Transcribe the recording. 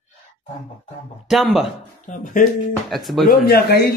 Tamba, tamba. Tamba. Ex boyfriend. Miaka.